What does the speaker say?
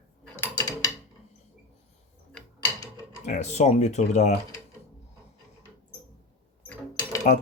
Evet, son bir tur daha.